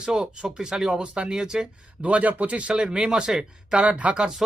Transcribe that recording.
শক্তিশালী অবস্থান নিয়েছে। 2025 সালের মে মাসে তারা ঢাকার